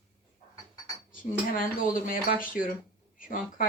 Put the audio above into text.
Şimdi hemen doldurmaya başlıyorum. Şu an.